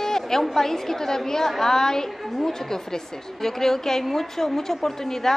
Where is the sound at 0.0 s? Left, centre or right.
Centre.